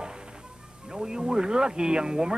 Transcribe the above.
You know, you was lucky, young woman.